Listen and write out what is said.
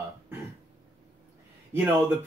You know, the